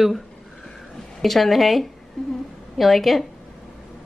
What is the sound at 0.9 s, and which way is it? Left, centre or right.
A woman's voice, centre.